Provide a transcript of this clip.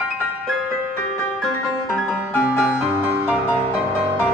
(no speech)